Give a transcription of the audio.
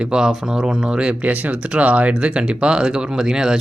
Half an hour, 1 hour எப்படியாச்சும் withdraw ஆகிடுது கண்டிப்பாக. அதுக்கப்புறம் பார்த்தீங்கன்னா ஏதாச்சும்.